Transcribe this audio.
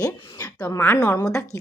তো মা নর্মদা কী